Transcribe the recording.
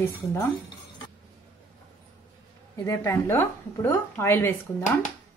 తీసుకుందాం. ఇదే ప్యాన్లో ఇప్పుడు ఆయిల్ వేసుకుందాం.